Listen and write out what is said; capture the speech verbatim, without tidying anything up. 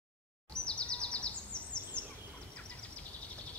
(no speech)